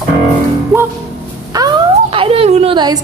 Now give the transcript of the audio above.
What? Oh, I don't even know that it's